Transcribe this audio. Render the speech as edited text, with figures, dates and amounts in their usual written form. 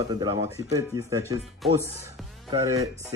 De la MaxiPet este acest os care se